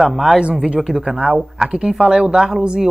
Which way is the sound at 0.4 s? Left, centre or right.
Right.